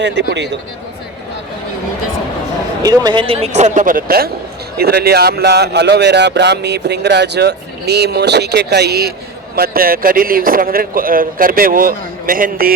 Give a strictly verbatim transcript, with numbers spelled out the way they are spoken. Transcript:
ಮೆಹಂದಿ ಪುಡಿ ಇದು. ಇದು ಮೆಹಂದಿ ಮಿಕ್ಸ್ ಅಂತ ಬರುತ್ತೆ. ಇದರಲ್ಲಿ ಆಮ್ಲ, ಅಲೋವೆರಾ, ಬ್ರಾಹ್ಮಿ, ಭೃಂಗರಾಜ್, ನೀಮು, ಶೀಕೆಕಾಯಿ ಮತ್ತು ಕರಿ ಲೀವ್ಸ್, ಅಂದರೆ ಕರಿಬೇವು, ಮೆಹಂದಿ.